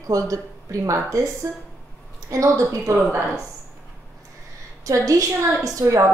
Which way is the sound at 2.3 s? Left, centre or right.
Right.